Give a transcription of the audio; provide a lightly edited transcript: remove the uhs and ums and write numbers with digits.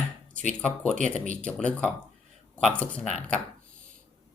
ชีวิตครอบครัวที่อาจจะมีเกี่ยวกับเรื่องของ ความสุขสนานกับ